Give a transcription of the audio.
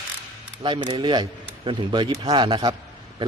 ไล่มาเรื่อยๆ จนถึงเบอร์ 25 นะครับ เป็น